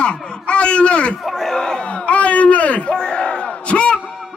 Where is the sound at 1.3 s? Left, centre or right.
Centre.